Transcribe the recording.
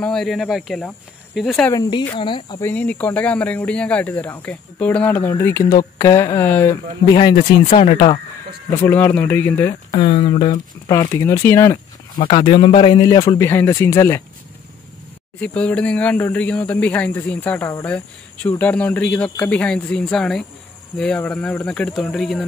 മാതിരി തന്നെ ബാക്കിയല്ല. ഇത് 70 ആണ്. അപ്പോൾ ഇനി നിക്കോണിന്റെ ക്യാമറയും കൂടി ഞാൻ കാട്ടിത്തരാം. ഓക്കെ, ഇപ്പോൾ ഇവിടെ നടന്നുകൊണ്ടിരിക്കുന്നതൊക്കെ behind the scenes ആണ് കേട്ടോ. ഇവിടെ ഫുള്ള് നടന്നുകൊണ്ടിരിക്കുന്നത് നമ്മുടെ പ്രാർത്ഥിക്കുന്ന ഒരു സീനാണ്. നമ്മൾ കഥയൊന്നും പറയുന്നില്ല, full behind the scenes അല്ലേ. ഇപ്പോൾ ഇവിടെ നിങ്ങൾ കണ്ടുകൊണ്ടിരിക്കുന്ന മൊത്തം behind the scenes ആട്ടോ. അവിടെ ഷൂട്ട് നടന്നുകൊണ്ടിരിക്കുന്നതൊക്കെ behind the scenes ആണ്. ഇത് അവിടെ നിന്ന് ഇവിടെ നിന്നൊക്കെ എടുത്തുകൊണ്ടിരിക്കുന്നുണ്ട്.